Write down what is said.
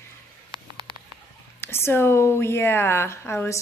So yeah, I was